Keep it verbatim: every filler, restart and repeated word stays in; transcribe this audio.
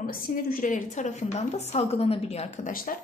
Sinir hücreleri tarafından da salgılanabiliyor arkadaşlar.